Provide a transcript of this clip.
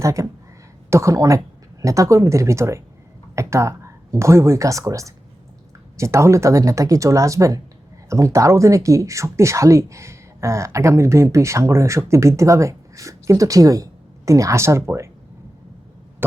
থাকেন, তখন অনেক নেতাকর্মীদের ভিতরে একটা ভয় ভয় কাজ করেছে যে তাহলে তাদের নেতা কি চলে আসবেন এবং তার অধীনে কি শক্তিশালী আগামীর বিএনপি সাংগঠনিক শক্তি বৃদ্ধি পাবে। কিন্তু ঠিকই তিনি আসার পরে।